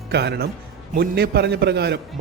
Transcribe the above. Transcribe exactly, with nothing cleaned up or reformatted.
കാരണം മുന്നേ പറഞ്ഞ പ്രകാരം.